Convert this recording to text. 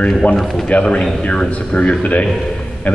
Very wonderful gathering here in Superior today. And